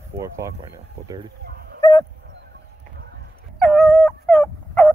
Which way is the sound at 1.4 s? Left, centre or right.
Right.